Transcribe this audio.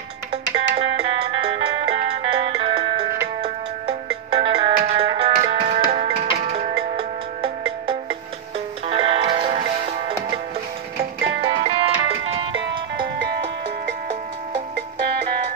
(no speech)